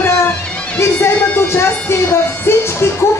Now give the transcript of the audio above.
И вземат участие във всички купи.